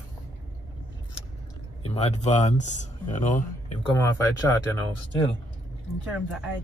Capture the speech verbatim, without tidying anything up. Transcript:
Him advance, you know. Him come off a chart, you know, still. In terms of eye.